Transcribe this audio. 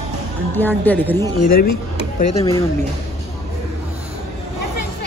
आंटियाँ आंटियाँ दिख रही हैं इधर भी, पर ये तो मेरी मम्मी है।